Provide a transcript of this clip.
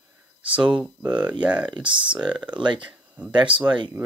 So yeah, it's like that's why we